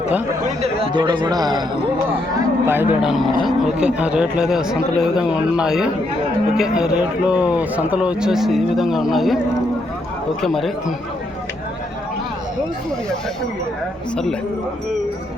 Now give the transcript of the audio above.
దూడ కూడా పాయ దూడ అనమాట. ఓకే, ఆ రేట్లు అయితే సంతలో ఏ విధంగా ఉన్నాయి. ఓకే, ఆ రేట్లు సంతలో వచ్చేసి ఈ విధంగా ఉన్నాయి. ఓకే, మరి సర్లే.